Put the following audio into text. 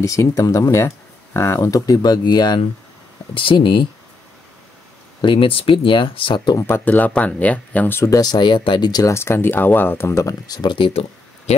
Di sini teman-teman ya. Nah, untuk di bagian di sini limit speednya 148 ya, yang sudah saya tadi jelaskan di awal teman-teman, seperti itu ya.